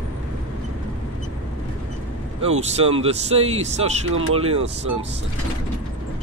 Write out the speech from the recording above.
Е 80 и сега ще намали на 70.